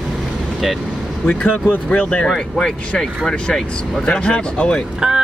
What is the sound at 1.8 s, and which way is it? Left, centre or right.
Speech, left.